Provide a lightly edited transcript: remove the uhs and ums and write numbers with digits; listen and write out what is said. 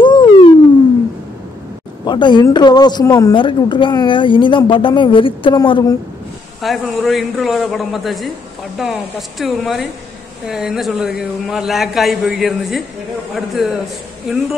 படம் இன்ட்ரோல வர சும்மா மிரட்டி விட்ருக்காங்க. இனிதான் படமே வெறித்தனமாக இருக்கும். ஹாய் ஃப்ரெண்ட், ஒரு இன்ட்ரோல வர படம் பார்த்தாச்சு. படம் ஃபஸ்ட்டு ஒரு மாதிரி என்ன சொல்கிறதுக்கு ஒரு மாதிரி லேக் ஆகி போய்கிட்டே இருந்துச்சு. அடுத்து இன்ட்ரோ.